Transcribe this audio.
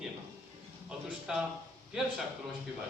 Nie ma. Otóż ta pierwsza, którą śpiewaliśmy,